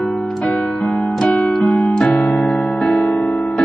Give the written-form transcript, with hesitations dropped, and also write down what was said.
(no speech)